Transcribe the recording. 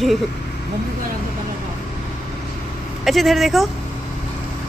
अच्छा इधर देखो।